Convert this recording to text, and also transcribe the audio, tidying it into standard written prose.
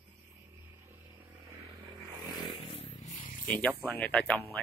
Triền dốc là người ta trồng.